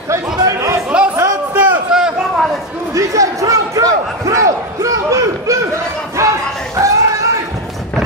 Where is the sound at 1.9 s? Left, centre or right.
Centre.